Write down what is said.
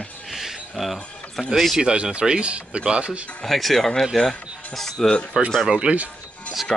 I think Are they 2003s, the glasses? I think they are, mate, yeah. That's the first pair of Oakleys.